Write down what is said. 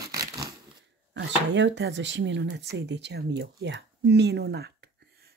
Așa, ia uitați-vă și minunății de ce am eu. Ia, minunat!